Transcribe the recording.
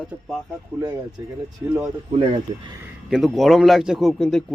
আচ্ছা, পাখা খুলে গেছে, এখানে ছিল হয়তো খুলে গেছে, কিন্তু গরম লাগছে খুব। কিন্তু।